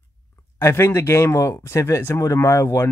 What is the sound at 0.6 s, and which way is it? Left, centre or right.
Speech, left.